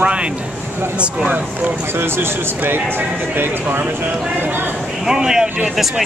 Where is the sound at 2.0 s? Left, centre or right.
Right.